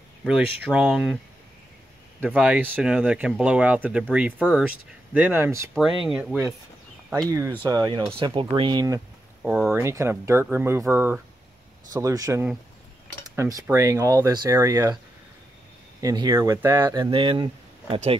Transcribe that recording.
Really strong device, you know, that can blow out the debris first. Then I'm spraying it with, I use, you know, Simple Green or any kind of dirt remover solution. I'm spraying all this area in here with that, and then I take